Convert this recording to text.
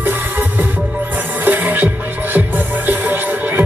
(no speech)